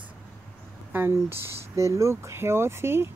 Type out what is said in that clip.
And they look healthy.